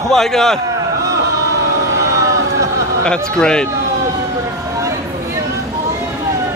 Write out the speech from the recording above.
Oh my God. That's great.